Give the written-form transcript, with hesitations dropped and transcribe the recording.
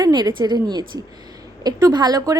নেড়ে চেড়ে নিয়েছি। একটু ভালো করে।